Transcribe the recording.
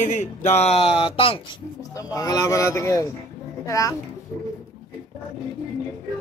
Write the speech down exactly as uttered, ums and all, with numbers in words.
The Tank. Ang kalaban natin ngayon. Lang.